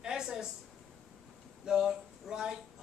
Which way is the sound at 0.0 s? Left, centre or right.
Centre.